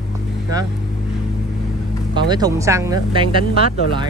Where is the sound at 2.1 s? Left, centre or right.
Centre.